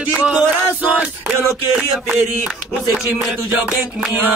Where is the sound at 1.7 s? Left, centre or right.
Centre.